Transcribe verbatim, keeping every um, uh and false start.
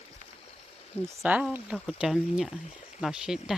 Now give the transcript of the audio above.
Xa lo của cha mình nhở là xí đa.